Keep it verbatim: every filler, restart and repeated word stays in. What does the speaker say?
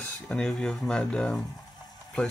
Any of you have made um,